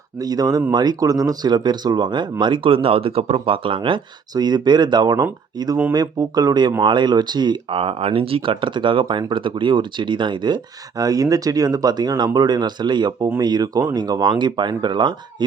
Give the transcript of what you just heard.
இதை வந்து மறிக்கொழுந்துன்னு சில பேர் சொல்லுவாங்க. மறிக்கொழுந்து அதுக்கப்புறம் பார்க்கலாங்க. ஸோ இது பேர் தவனம். இதுவுமே பூக்களுடைய மாலையில் வச்சு அணிஞ்சு கட்டுறதுக்காக பயன்படுத்தக்கூடிய ஒரு செடி தான் இது. இந்த செடி வந்து பார்த்திங்கன்னா நம்மளுடைய நர்சரியில் எப்போவுமே இருக்கும். நீங்கள் வாங்கி பயன்பெறலாம்.